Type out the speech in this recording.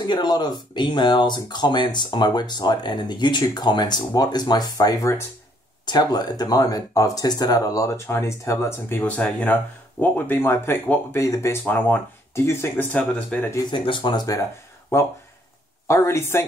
I get a lot of emails and comments on my website and in the YouTube comments, what is my favorite tablet at the moment? I've tested out a lot of Chinese tablets and people say, you know, what would be my pick? What would be the best one I want? Do you think this tablet is better? Do you think this one is better? Well, I really think